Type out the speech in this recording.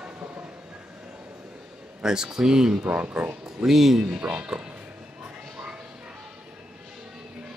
Nice clean Bronco. Clean Bronco.